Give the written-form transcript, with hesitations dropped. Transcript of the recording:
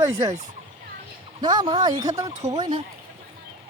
না না, এখান তো আমি থবই না।